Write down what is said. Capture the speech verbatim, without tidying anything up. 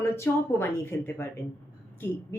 চপও বানিয়ে ফেলতে পারবেন। কি?